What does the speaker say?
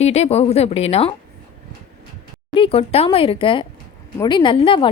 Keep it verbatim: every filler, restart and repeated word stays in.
போகுது அப்படின்னா, முடி கொட்டாமல் இருக்க, முடி நல்லா.